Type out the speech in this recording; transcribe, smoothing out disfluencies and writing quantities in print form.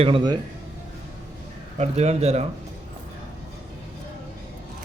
അടുത്ത് കാണിച്ചു തരാം.